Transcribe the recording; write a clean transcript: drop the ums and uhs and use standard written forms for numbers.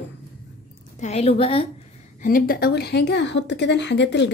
تعالوا بقى هنبدأ. أول حاجة هحط كده الحاجات.